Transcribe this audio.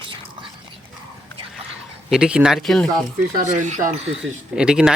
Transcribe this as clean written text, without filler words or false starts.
এটা কি নারকেল নাকি? এটা কি?